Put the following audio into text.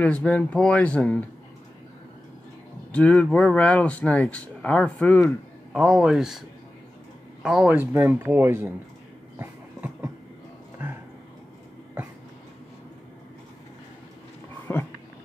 Has been poisoned. Dude, we're rattlesnakes. Our food always, always been poisoned.